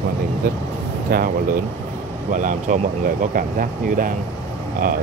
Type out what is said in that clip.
Màn hình rất cao và lớn và làm cho mọi người có cảm giác như đang ở.